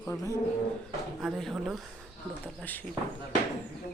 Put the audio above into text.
করবে। আর এই হলো দোতলা সিঁড়ি।